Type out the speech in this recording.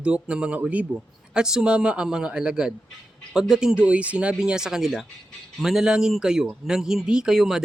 Bundok ng mga Olibo at sumama ang mga alagad. Pagdating dooy, sinabi niya sa kanila, "Manalangin kayo nang hindi kayo